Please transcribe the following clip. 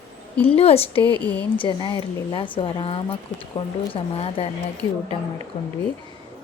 ಇಲ್ಲೂ ಅಷ್ಟೇ ಏನು ಜನ ಇರಲಿಲ್ಲ. ಸೊ ಆರಾಮಾಗಿ ಕೂತ್ಕೊಂಡು ಸಮಾಧಾನವಾಗಿ ಊಟ ಮಾಡ್ಕೊಂಡ್ವಿ.